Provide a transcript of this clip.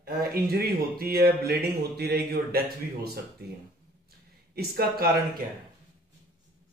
Injury होती है, bleeding होती रहेगी और डेथ भी हो सकती है। इसका कारण क्या है?